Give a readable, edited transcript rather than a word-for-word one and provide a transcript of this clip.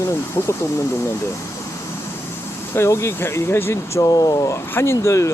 볼 것도 없는 동네인데. 그러니까 여기 계신 저 한인들.